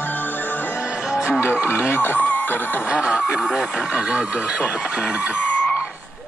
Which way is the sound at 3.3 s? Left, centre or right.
Centre.